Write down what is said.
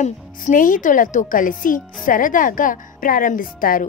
స్నేహితులతో కలిసి సరదాగా ప్రారంభిస్తారు.